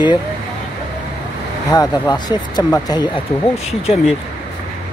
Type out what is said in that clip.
هذا الرصيف تم تهيئته، شيء جميل.